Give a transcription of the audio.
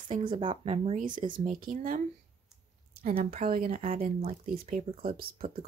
Things about memories is making them. And I'm probably going to add in like these paper clips, put the